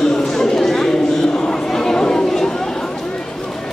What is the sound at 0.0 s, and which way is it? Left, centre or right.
Chatter, centre.